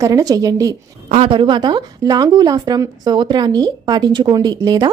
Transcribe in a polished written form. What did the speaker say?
చెయ్యండి. ఆ తరువాత లాంగూలాస్త్రం స్తోత్రాన్ని పాటించుకోండి లేదా.